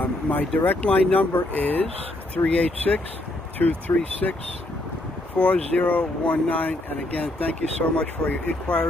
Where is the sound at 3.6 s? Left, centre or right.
Left.